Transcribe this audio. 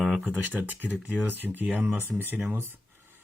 Arkadaşlar, tükürüklüyoruz çünkü yanmasın misinamız.